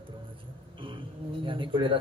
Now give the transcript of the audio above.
आणि अनेक वेळेला.